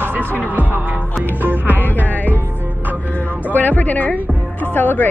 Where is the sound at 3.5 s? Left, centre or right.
Left.